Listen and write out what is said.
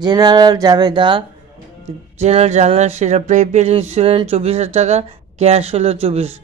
General জাবেদা, general journal, সেটা prepaid insurance 24,000 টাকা, cash হলো 24।